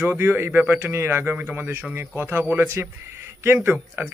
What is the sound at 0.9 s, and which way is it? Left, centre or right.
A man's voice, right.